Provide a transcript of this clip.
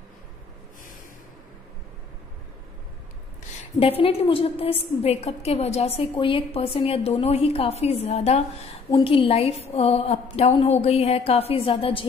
Definitely मुझे लगता है इस ब्रेकअप के वजह से कोई एक पर्सन या दोनों ही काफ़ी ज़्यादा उनकी life up down हो गई है, काफ़ी ज़्यादा।